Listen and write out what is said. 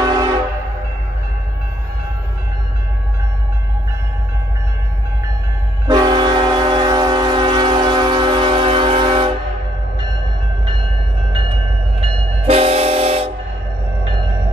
(no speech)